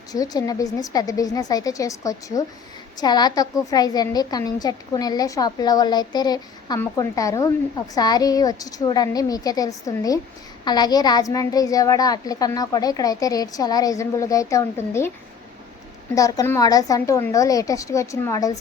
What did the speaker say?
చిన్న బిజినెస్, పెద్ద బిజినెస్ అయితే చేసుకోవచ్చు. చాలా తక్కువ ప్రైస్ అండి. ఇక్కడ నుంచి అట్టుకుని వెళ్ళే షాపులో వాళ్ళు అయితే అమ్ముకుంటారు. ఒకసారి వచ్చి చూడండి, మీకే తెలుస్తుంది. అలాగే రాజమండ్రి, విజయవాడ వాటి కన్నా కూడా ఇక్కడైతే రేట్ చాలా రీజనబుల్గా అయితే ఉంటుంది. దొరకని మోడల్స్ అంటూ ఉండవు. లేటెస్ట్గా వచ్చిన మోడల్స్.